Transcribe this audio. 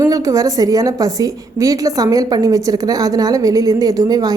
இவங்களுக்கு வேறு சரியான பசி. வீட்டில் சமையல் பண்ணி வச்சுருக்கிறேன், அதனால வெளியிலேருந்து எதுவுமே வாங்கி.